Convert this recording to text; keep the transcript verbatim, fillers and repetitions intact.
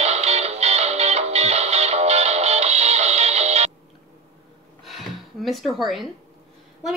Mister Horton, let me